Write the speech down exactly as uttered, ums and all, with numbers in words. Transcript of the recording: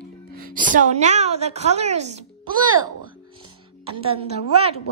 So now the color is blue, and then the red.